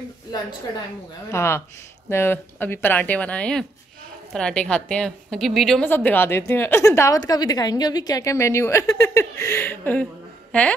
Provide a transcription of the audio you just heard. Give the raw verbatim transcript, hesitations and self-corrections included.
Lunch का time हो गया। हाँ, अभी पराठे बनाए हैं, पराठे खाते हैं, क्योंकि वीडियो में सब दिखा देते हैं। दावत का भी दिखाएंगे अभी क्या क्या मेन्यू है। हैं।